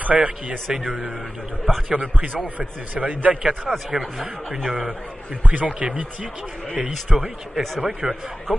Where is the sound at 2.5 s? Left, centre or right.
Right.